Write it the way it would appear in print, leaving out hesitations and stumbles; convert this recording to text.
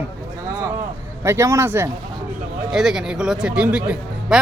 ভাই কেমন আছেন? এই দেখেন, এগুলো হচ্ছে ডিম বিক্রি। ভাই।